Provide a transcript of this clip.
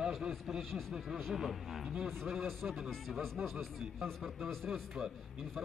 Каждый из перечисленных режимов имеет свои особенности, возможности транспортного средства.